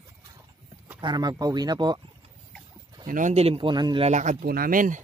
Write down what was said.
Para magpauwi na po. Yan o, ang dilim po ng nilalakad po namin.